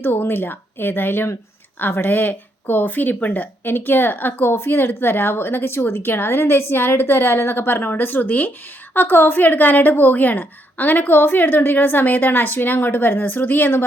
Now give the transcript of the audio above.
തോന്നുന്നില്ല. ഏതായാലും അവിടെ കോഫി ഇരിപ്പുണ്ട്, എനിക്ക് ആ കോഫി ഒന്ന് എടുത്ത് തരാമോ എന്നൊക്കെ ചോദിക്കുകയാണ്. അതിനെന്താ ചേച്ചി ഞാൻ എടുത്ത് തരാമല്ലോ എന്നൊക്കെ പറഞ്ഞുകൊണ്ട് ശ്രുതി ആ കോഫി എടുക്കാനായിട്ട് പോവുകയാണ്. അങ്ങനെ കോഫി എടുത്തുകൊണ്ടിരിക്കുന്ന സമയത്താണ് അശ്വിൻ അങ്ങോട്ട് വരുന്നത്. ശ്രുതി എന്ന്.